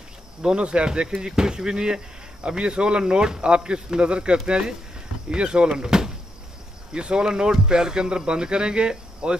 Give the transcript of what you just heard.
दोनों साइड देखें जी, कुछ भी नहीं है। अब ये 100 वाला नोट आपकी नज़र करते हैं जी। ये 100 वाला नोट, ये 100 वाला नोट पैल के अंदर बंद करेंगे और।